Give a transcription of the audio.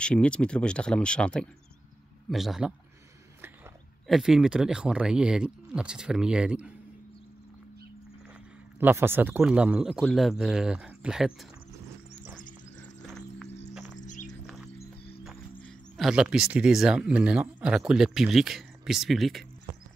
شي 100 متر باش داخله من ال chantier، باش داخله 2000 متر الاخوان. راه هي هذه la petite ferme هذه، la façade كلها بالحيط. هاد la piste اللي دايزه من هنا راه كلها publique، piste publique.